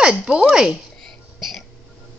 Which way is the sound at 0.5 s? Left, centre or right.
Centre.